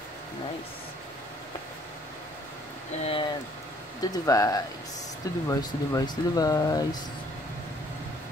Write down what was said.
Nice. And the device. The device, the device, the device.